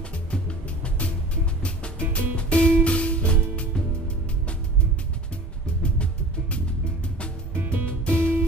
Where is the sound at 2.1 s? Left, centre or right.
Left.